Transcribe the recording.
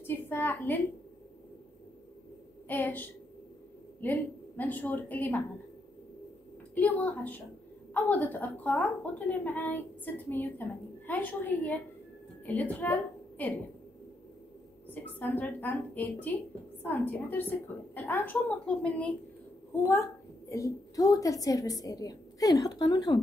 ارتفاع لل ايش؟ للمنشور اللي معنا اللي هو 10. عوضت أرقام وطلع معي 680. هاي شو هي؟ ال lateral area 680 سنتيمتر square. الآن شو المطلوب مني؟ هو ال total surface area. خلينا نحط قانونها.